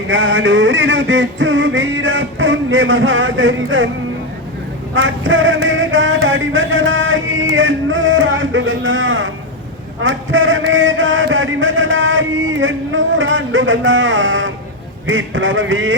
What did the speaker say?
ഞാനൂരിലുദിച്ചു വീരപുണ്യമഹാചരിതം. അക്ഷരമേകാതടിമകളായി 800 ആണ്ടുകൾ നാം. അക്ഷരമേകാതടിമകളായി 800 ആണ്ടുകൾ നാം. വിപ്ലവ.